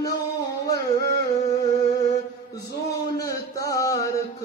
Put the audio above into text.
منور زوٗن تارک۔